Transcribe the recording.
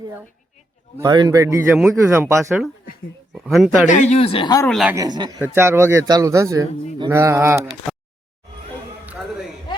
ભાવિનભાઈ DJ મૂક્યું છે આમ પાછળ હંતાડી. ગયું છે, સારું લાગે છે. તો 4 વાગે ચાલુ થશે. ના, હા.